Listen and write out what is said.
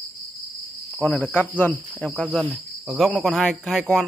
Con này là cắt dân, em cắt dân này. Ở gốc nó còn hai con.